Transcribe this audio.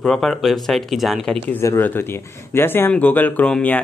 Proper website की जानकारी की ज़रूरत होती है। जैसे हम गूगल क्रोम या